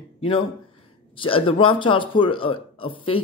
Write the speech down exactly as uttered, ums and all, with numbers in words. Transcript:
You know, the Rothschilds put a, a fake.